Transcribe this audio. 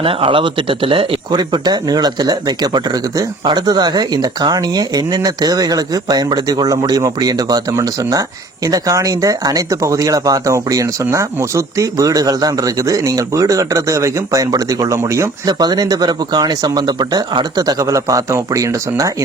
அளவு திட்டத்தில் குறிப்பிட்ட நீளத்தில் வைக்கப்பட்டிருக்குது. அடுத்ததாக இந்த காணியை என்னென்ன தேவைகளுக்கு பயன்படுத்தி கொள்ள முடியும் அப்படி என்று பார்த்தோம்னு சொன்னா, இந்த காணியின் அனைத்து பகுதிகளை பார்த்தோம் அப்படின்னு சொன்னா சுத்தி வீடுகள் தான் இருக்குது. நீங்கள் வீடு கட்டுற தேவைக்கும் பயன்படுத்தி கொள்ள முடியும். இந்த 15 பரப்பு காணி சம்பந்தப்பட்ட அடுத்த தகவலை பார்த்தோம் அப்படின்னு சொன்னா,